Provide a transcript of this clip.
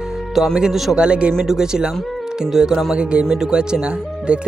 তো আমি কিন্তু সকালে গেমে ঢুকেছিলাম, কিন্তু এখন আমাকে গেমে ঢুকাচ্ছে না। দেখতে।